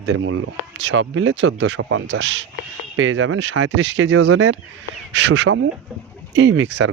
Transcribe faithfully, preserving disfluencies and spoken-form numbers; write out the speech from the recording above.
মূল্য সব মিলে চোদ্দোশো পঞ্চাশ। পেয়ে যাবেন সাঁত্রিশ কেজি ওজনের সুষম এই মিক্সার।